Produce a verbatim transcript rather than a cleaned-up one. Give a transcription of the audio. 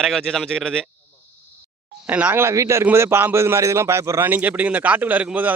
விறகு வச்சு சமைச்சுக்கிறது. நாங்களாம் வீட்டில் இருக்கும்போதே பாம்பு இது மாதிரி இதெல்லாம் பயப்படுறோம். நீங்கள் எப்படி இந்த காட்டுக்குள்ளே இருக்கும்போது?